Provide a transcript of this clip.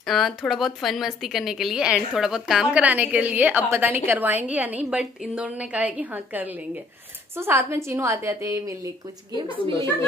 थोड़ा बहुत फन मस्ती करने के लिए एंड थोड़ा बहुत काम कराने के लिए। अब पता नहीं करवाएंगे या नहीं, बट इन दोनों ने कहा है कि हाँ कर लेंगे। सो साथ में चीनू आते आते मेरे लिए कुछ गिफ्ट्स भी लेके।